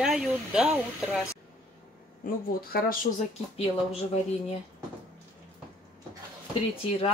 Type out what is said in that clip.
До утра. Ну вот, хорошо закипело уже варенье. В третий раз.